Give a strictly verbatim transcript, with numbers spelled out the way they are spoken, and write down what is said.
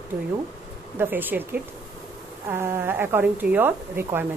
To you the facial kit uh, according to your requirement.